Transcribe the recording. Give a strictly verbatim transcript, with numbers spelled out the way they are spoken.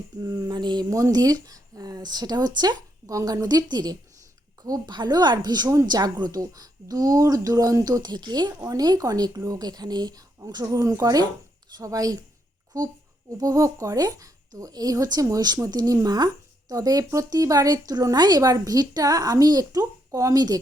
মানে মন্দির, সেটা হচ্ছে গঙ্গা নদীর তীরে। খুব ভালো আর ভীষণ জাগ্রত। দূর দূরান্ত থেকে অনেক অনেক লোক এখানে অংশগ্রহণ করে, সবাই খুব উপভোগ করে। তো এই হচ্ছে মহিষমর্দিনী মা। তবে প্রতিবারের তুলনায় এবার ভিড়টা আমি একটু কমই দেখ।